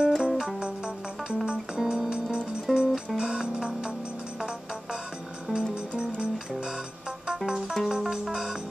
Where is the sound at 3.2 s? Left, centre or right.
Centre.